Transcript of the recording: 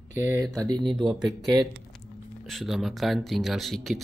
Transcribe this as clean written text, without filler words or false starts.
Okey, tadi ni dua paket sudah makan, tinggal sikit.